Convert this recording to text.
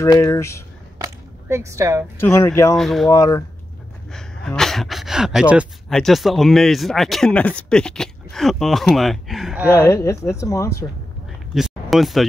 Refrigerators. Big stove. 200 gallons of water. You know? I just amazed. I cannot speak. Oh my. Yeah, it's a monster. It's monster.